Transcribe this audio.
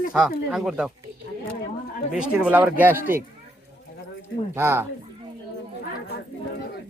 হ্যাঁ, আঙ্গুর দাও। বৃষ্টির বলে আবার গ্যাস্ট্রিক। হ্যাঁ।